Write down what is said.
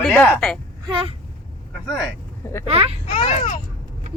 कुठे आहे? कसं आहे?